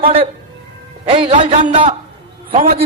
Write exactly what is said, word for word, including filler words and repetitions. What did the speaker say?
পারে। এই লাল ঝান্ডা সমাজ।